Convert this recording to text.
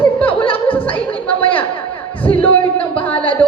Simba, wala akong sasaingin mamaya. Si Lord nang bahala doon.